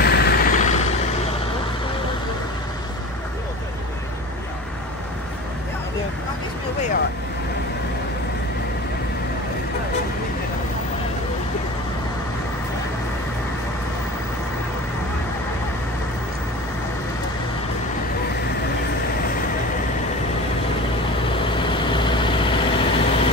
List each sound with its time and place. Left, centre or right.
0.0 s vehicle: left
21.5 s vehicle: centre